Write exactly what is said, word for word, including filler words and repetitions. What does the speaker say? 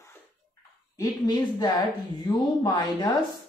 It means that U minus.